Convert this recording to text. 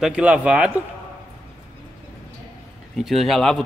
Tanque lavado. A gente já lava o